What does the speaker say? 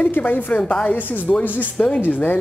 Ele que vai enfrentar esses dois stands, né?